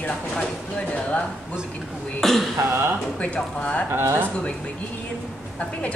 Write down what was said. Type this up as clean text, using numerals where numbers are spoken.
Dilakukan itu adalah gue bikin kue, Hah? Kue coklat, terus gue bagi-bagiin. Tapi nggak.